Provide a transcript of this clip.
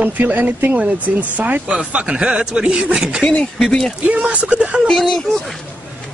Don't feel anything when it's inside. Well, it fucking hurts. What do you think? Ini bibinya. Iya, masuk ke dalam. Ini.